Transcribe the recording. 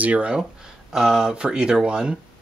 0 for either one.